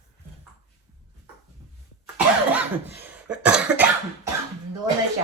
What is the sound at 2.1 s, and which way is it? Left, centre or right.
Cough, centre.